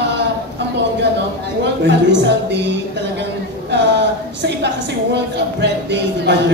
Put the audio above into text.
Ang bongga, no? World Thank you. Pandesal Day, talagang sa iba kasi World Bread Day, di ba?